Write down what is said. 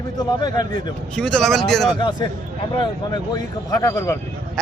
সীমিত লাভে গাড়ি দিয়ে দেবো। সীমিত লাভে দিয়ে দেবেন। আমরা মানে ওই ফাঁকা করবো আর কি।